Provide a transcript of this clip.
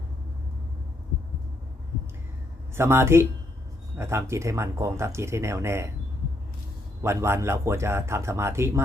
สมาธิ ทำจิตให้มั่นคงทำจิตให้แน่วแน่ วันๆเราควรจะทำสมาธิมาก